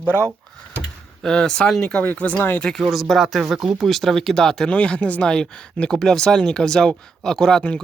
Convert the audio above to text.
Збирав. Сальника, як ви знаєте, як його розбирати, виклупуєш, треба викидати. Ну, я не знаю, не купляв сальника, взяв акуратненько.